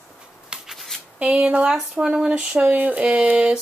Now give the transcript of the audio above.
And the last one I'm going to show you is